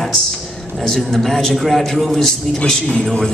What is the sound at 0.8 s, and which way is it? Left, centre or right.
A man's voice, centre.